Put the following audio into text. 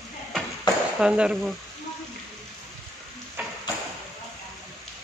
Standar bu.